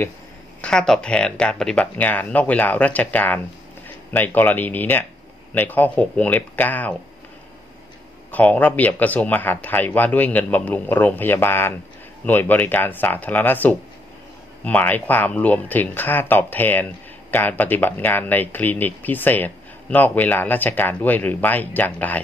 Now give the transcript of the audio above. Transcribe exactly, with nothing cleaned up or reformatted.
ค่าตอบแทนการปฏิบัติงานนอกเวลาราชการ ในกรณีนี้เนี่ยในข้อหกวงเล็บเก้า ของระเบียบกระทรวงมหาดไทยว่าด้วยเงินบำรุงโรงพยาบาลหน่วยบริการสาธารณสุข หมายความรวมถึงค่าตอบแทนการปฏิบัติงานในคลินิกพิเศษนอกเวลาราชการด้วยหรือไม่อย่างไร